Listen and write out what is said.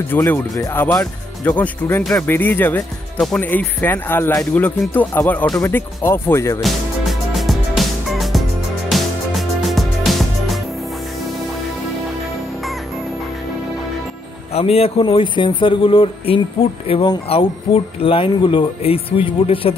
জ্বলে উঠবে। আবার যখন স্টুডেন্টরা বেরিয়ে যাবে তখন এই ফ্যান আর লাইটগুলো কিন্তু আবার অটোমেটিক অফ হয়ে যাবে। আমি এখন ওই সেন্সারগুলোর ইনপুট এবং আউটপুট লাইনগুলো এই সুইচ বোর্ডের সাথে